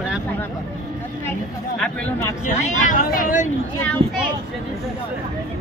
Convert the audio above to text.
આ પેલો નાખીએ.